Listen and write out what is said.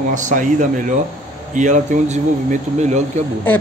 Uma saída melhor e ela tem um desenvolvimento melhor do que a Bourbon. É.